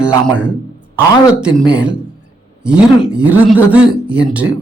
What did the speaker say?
இல்லாமல் ஆழத்தின் மேல் இருள் இருந்தது என்று.